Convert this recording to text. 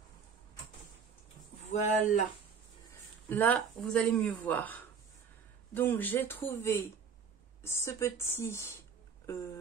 Voilà. Là, vous allez mieux voir. Donc, j'ai trouvé ce petit...